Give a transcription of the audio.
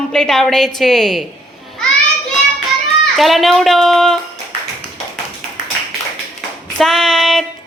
Complete આવડે છે. ચાલો, નવડો. 7.